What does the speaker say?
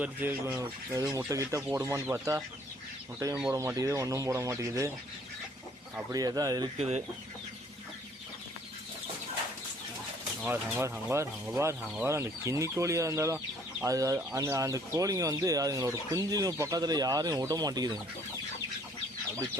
கடிச்சு எதுவும் முட்டை கிட்ட போடுமான்னு பார்த்தா முட்டையும் போட மாட்டேங்குது, ஒன்றும் போட மாட்டேங்குது, அப்படியே தான் இருக்குது. அங்கார் அங்கார் அங்கார் அங்கே பார் அங்கே பார். அந்த கிண்ணி கோழியாக இருந்தாலும் அது அந்த அந்த கோழிங்க வந்து அதுங்களோட குஞ்சுங்க பக்கத்தில் யாரையும் விட மாட்டேங்குதுங்க. அப்படி.